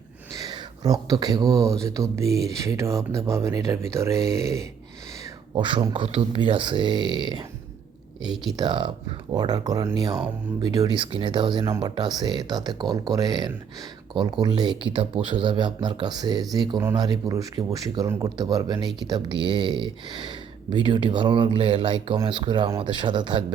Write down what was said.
রক্ত খেগো যে তদবির, সেটাও আপনি পাবেন এটার ভিতরে। অসংখ্য তদবির আছে। এই কিতাব অর্ডার করার নিয়ম, ভিডিওর স্ক্রিনে দেওয়া যে নাম্বারটা আছে তাতে কল করেন। কল করলে কিতাব পৌঁছে যাবে আপনার কাছে। যে কোনো নারী পুরুষকে বশীকরণ করতে পারবেন এই কিতাব দিয়ে। ভিডিওটি ভালো লাগলে লাইক কমেন্টস করে আমাদের সাথে থাকবেন।